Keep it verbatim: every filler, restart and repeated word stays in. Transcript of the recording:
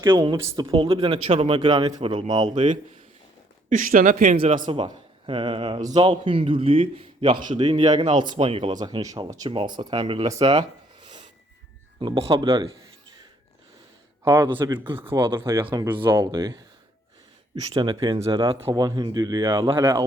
Olunub istipoldur. Bir dənə kermoqranit vurulmalıdır. üç dənə pəncərəsi var. Hə, zal hündürlüyü yaxşıdır. İndi yəqin alçıpan yığılacaq inşallah. Kim alsa, təmirləsə. Bunu baxa bilərik. Hardasa bir qırx kvadrata yaxın bir zaldır. üç dənə pəncərə, tavan hündürlüyü əla. Hələ.